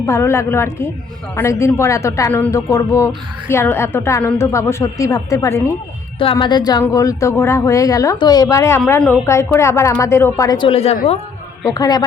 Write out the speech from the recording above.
ভালো লাগলো আর কি। অনেকদিন পর এতটা আনন্দ করব কি আর এতটা আনন্দ পাবো সত্যিই ভাবতে পারিনি। তো আমাদের জঙ্গল তো ঘোরা হয়ে গেল। তো এবারে আমরা নৌকায় করে আবার আমাদের ওপারে চলে যাব। ওখানে আবার।